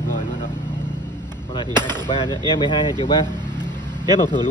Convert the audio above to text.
Rồi luôn rồi. Con này thì 2,3 triệu nhá, E12 2,3 triệu. Test đầu thử luôn.